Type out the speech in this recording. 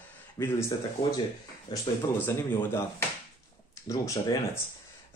Vidjeli ste također, što je vrlo zanimljivo, da drug Šarenac